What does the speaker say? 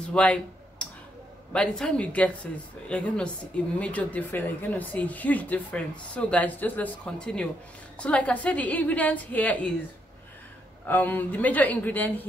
Why by the time you get it, you're going to see a major difference. You're going to see a huge difference. So guys, just let's continue. So like I said, the ingredient here is the major ingredient.